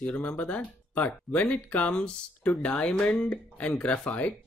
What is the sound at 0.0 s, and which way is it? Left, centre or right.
Speech, left.